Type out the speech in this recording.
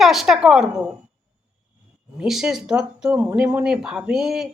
কাজটা করব। মিসেস দত্ত মনে মনে ভাবে।